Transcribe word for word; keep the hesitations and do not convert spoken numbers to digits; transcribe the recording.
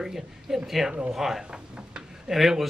In Canton, Ohio. And it was.